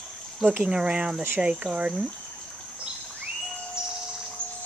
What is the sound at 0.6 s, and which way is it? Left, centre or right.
Speech, right.